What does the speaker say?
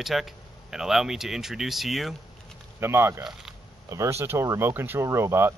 Tech, and allow me to introduce to you the MAGA, a versatile remote control robot.